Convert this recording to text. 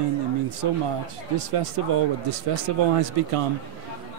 It means so much. This festival, what this festival has become.